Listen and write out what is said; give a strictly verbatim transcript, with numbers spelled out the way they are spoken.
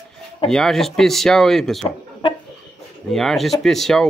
Linhagem especial aí, pessoal. Linhagem especial.